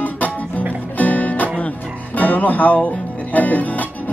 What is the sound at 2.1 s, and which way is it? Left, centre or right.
Speech, left.